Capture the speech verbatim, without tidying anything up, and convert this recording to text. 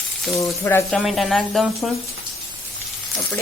તો થોડાક ટમેટા નાખી દઉં છું આપણે.